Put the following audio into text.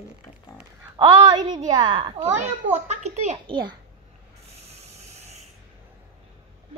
Oh, ini dia. Oh, yang botak itu ya? Iya.